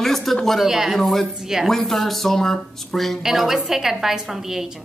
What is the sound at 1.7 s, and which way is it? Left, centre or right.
Speech, centre.